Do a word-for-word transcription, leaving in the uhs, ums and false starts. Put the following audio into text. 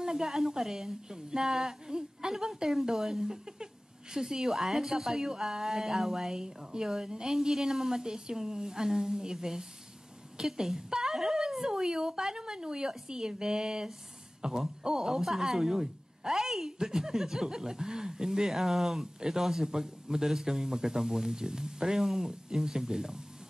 Nag-ano ka rin, na, ano bang term doon? Susuyuan? Nagsusuyuan. Kapag nag-away. Oo. Yun. Eh, hindi rin naman matiis yung ano ni Yves. Cute eh. Paano mansuyo? Paano manuyo si Yves? Ako? Oo, Ako paano? sinusuyo eh. Ay! Joke lang. Hindi, um, ito kasi pag madalas kami magkatampo ni Jill. Pero yung, yung simple lang.